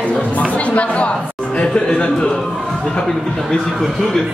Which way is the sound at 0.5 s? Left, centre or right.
Left.